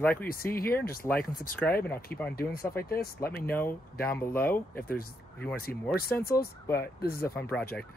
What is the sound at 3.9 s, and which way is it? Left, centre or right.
Speech, left.